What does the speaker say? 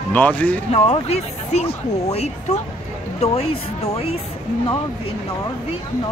9 958 2299.